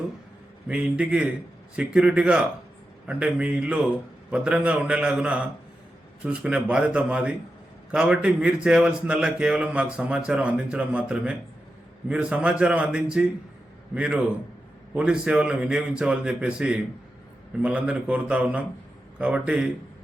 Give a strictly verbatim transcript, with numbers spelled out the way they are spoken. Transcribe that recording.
మీ ఇంటికి సెక్యూరిటీగా, అంటే మీ ఇల్లు భద్రంగా ఉండేలాగున చూసుకునే బాధ్యత మాది. కాబట్టి మీరు చేయవలసిందల్లా కేవలం మాకు సమాచారం అందించడం మాత్రమే. మీరు సమాచారం అందించి మీరు పోలీస్ సేవలను వినియోగించవాలని చెప్పేసి మిమ్మల్ని అందరినీ కోరుతా ఉన్నాం. కాబట్టి.